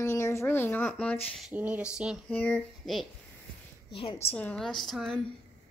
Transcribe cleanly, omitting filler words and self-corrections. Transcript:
I mean, there's really not much you need to see in here that you haven't seen last time.